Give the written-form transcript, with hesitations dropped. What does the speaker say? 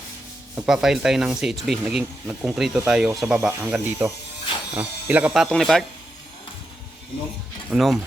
Nagpa-pile tayo ng CHB. Nagkongkrito tayo sa baba hanggang dito. Pila ka patong ni Park? Unom. Unom.